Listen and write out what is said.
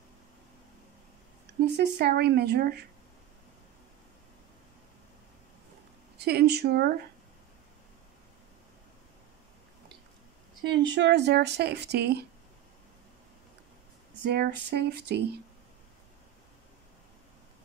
Necessary measure to ensure their safety.